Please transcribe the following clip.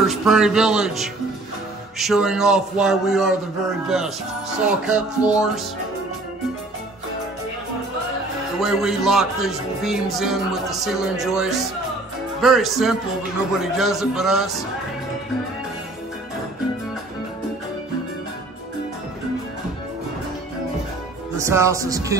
Here's Prairie Village showing off why we are the very best. Sawcut floors. The way we lock these beams in with the ceiling joists. Very simple, but nobody does it but us. This house is King.